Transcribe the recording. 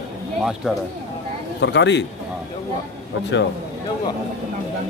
Master है। सरकारी? हाँ। अच्छा।